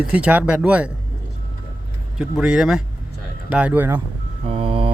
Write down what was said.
ที่ชาร์จแบตด้วย จุดบุหรี่ได้ไหม ใช่ครับ ได้ด้วยเนาะอ๋อ